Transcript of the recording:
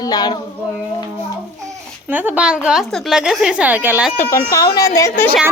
लाड नाही तर बालगाव असतात, लगेच हेसाळ केला असतं, पण पाहुण्यांना एक तर शांत.